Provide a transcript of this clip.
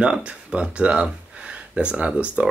Not, but that's another story.